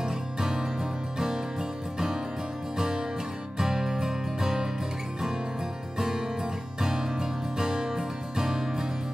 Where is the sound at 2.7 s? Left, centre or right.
Right.